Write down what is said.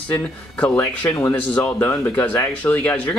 Collection when this is all done, because actually, guys, you're